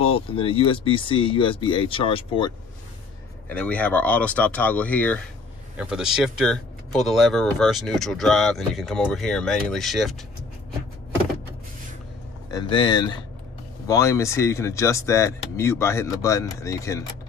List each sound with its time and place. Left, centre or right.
0.0 s speech: centre
3.4 s speech: centre
12.4 s speech: centre